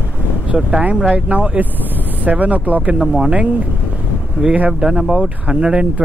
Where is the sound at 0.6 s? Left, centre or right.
Centre.